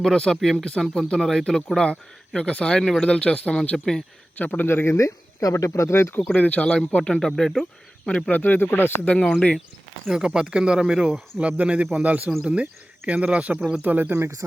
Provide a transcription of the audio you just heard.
భరోసా PM Kisan పొందుతున్న రైతులకు కూడా ఈ యొక్క సాయాన్ని విడుదల చేస్తామని చెప్పడం జరిగింది. కాబట్టి ప్రతి రైతుకు కూడా ఇది చాలా ఇంపార్టెంట్ అప్డేటు. మరి ప్రతి రైతు కూడా సిద్ధంగా ఉండి ఈ యొక్క పథకం ద్వారా మీరు లబ్ధి అనేది పొందాల్సి ఉంటుంది. కేంద్ర రాష్ట్ర ప్రభుత్వాలు అయితే మీకు.